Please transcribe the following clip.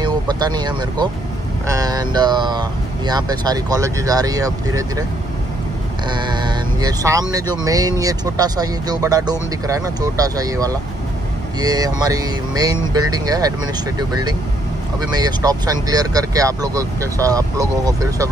वो पता नहीं है मेरे को। एंड यहाँ पे सारी कॉलेजेस आ रही है अब धीरे धीरे। एंड ये सामने जो मेन ये छोटा सा ये जो बड़ा डोम दिख रहा है ना, छोटा सा ये वाला, ये हमारी मेन बिल्डिंग है, एडमिनिस्ट्रेटिव बिल्डिंग। अभी मैं ये stop sign clear करके आप लोगों के साथ, आप लोगों को फिर से।